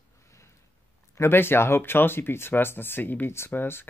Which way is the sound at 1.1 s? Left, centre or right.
Left.